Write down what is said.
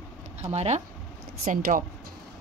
हमारा सनड्रॉप।